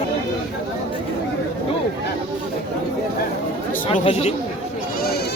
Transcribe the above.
Ro haji de.